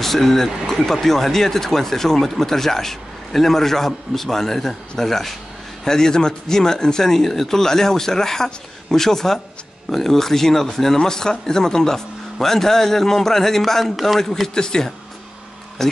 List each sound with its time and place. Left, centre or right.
0.0 s a man's voice: centre
14.5 s speech: centre